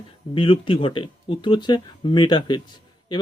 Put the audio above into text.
বিলুপ্তি ঘটে? উত্তর হচ্ছে মেটাফেজ।